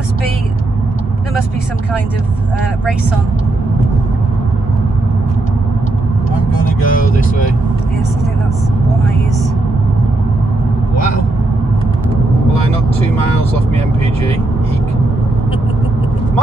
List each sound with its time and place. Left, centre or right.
6.6 s vehicle: centre